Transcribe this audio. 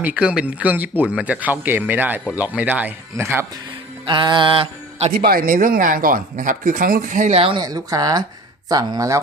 มีเครื่องเป็นเครื่องญี่ปุ่นมันจะเข้าเกมไม่ได้ปลดล็อกไม่ได้นะครับ อธิบายในเรื่องงานก่อนนะครับ คือครั้งที่แล้วเนี่ยลูกค้าสั่งมาแล้ว